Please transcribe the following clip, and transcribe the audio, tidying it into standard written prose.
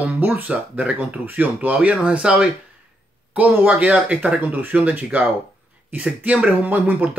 Convulsa de reconstrucción. Todavía no se sabe cómo va a quedar esta reconstrucción de Chicago. Y septiembre es un mes muy importante.